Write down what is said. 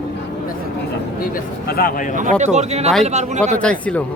কত ভাই, কত চাইছিল?